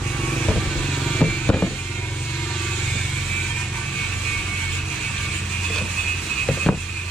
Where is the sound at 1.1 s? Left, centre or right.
Left.